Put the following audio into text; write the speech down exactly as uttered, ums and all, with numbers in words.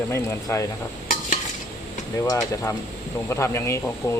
จะไม่เหมือนใครนะครับ หรือว่าจะทำลุงก็ทำอย่างนี้ของกู